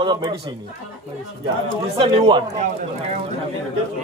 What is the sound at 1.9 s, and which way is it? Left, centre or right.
Speech, centre.